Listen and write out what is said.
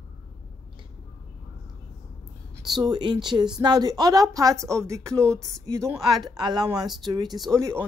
2 inches. Now the other part of the clothes, you don't add allowance to it, it's only on